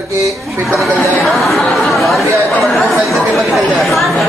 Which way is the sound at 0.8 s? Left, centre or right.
Centre.